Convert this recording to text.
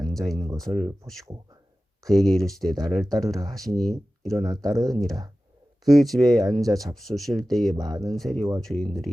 앉아 있는 것을 보시고 그에게 이르시되 나를 따르라 하시니 일어나 따르니라. 그 집에 앉아 잡수실 때에 많은 세리와 죄인들이.